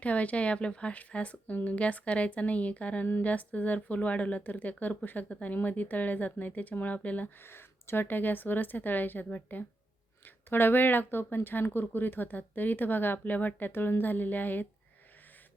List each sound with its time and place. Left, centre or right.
0.0 s speech: left
7.3 s speech: left